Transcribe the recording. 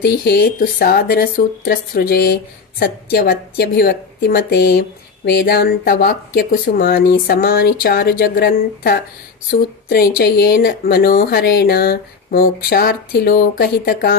हेतुसाधनसूत्रसृजे सत्यवत्यभिव्यक्तिमते वेदान्तवाक्यकुसुमानि समानि चारुजग्रन्थ सूत्रनिचयेन मनोहरेण मोक्षार्थिलोकहितका।